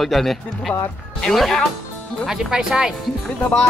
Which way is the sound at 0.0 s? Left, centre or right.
Centre.